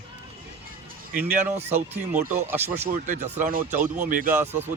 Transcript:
ઇન્ડિયાનો સૌથી મોટો અશ્વ શો એટલે જસરાનો 14મો મેગા અશ્વ શો.